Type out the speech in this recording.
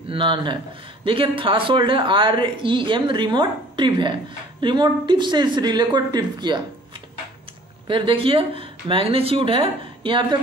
None है। देखिए threshold है REM remote trip है, रिमोट ट्रिप से इस रिले को ट्रिप किया। फिर देखिए मैग्नीट्यूड है, यहाँ पे।